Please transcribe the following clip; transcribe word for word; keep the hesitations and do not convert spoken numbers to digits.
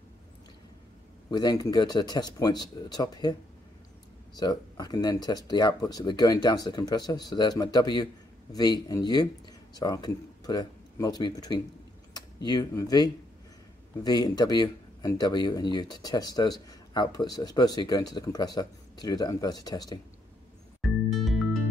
We then can go to the test points at the top here. So I can then test the outputs that were going down to the compressor. So there's my W, V and U. So I can put a multimeter between U and V, V and W, and W and U to test those outputs that are supposed to be going to the compressor to do that inverter testing.